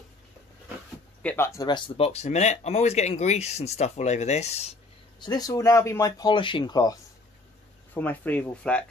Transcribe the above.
Get back to the rest of the box in a minute. I'm always getting grease and stuff all over this. So this will now be my polishing cloth for my Fluval Flex.